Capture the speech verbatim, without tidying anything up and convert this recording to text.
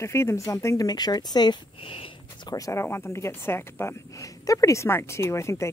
To feed them something to make sure it's safe. Of course, I don't want them to get sick, but they're pretty smart too. I think they